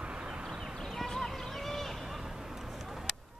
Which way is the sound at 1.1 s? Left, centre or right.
Centre.